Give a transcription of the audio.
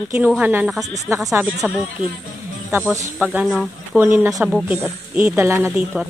Kinuha na, nakasabit sa bukid. Tapos pag ano, kunin na sa bukid at idala na dito.